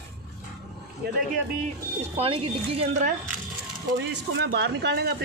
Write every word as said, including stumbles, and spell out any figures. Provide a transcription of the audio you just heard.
ये देखिए अभी इस पानी की डिग्गी के अंदर है, तो अभी इसको मैं बाहर निकालने का।